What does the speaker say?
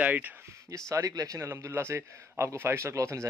Light, ये सारी collection अल्हम्दुलिल्लाह से आपको 5 star cloth.